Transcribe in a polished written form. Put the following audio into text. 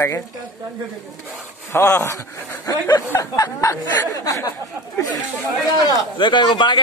हाँ। देखो एगो बड़ा।